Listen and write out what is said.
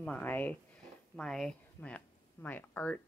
My art.